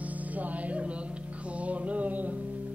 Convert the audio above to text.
Silent corner.